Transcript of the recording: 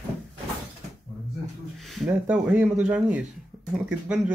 لا تو هي ما توجعنيش، كي تبنج.